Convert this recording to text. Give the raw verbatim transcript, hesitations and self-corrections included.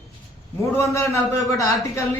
మూడు వందల నలభై ఒకటి ఆర్టికల్ని.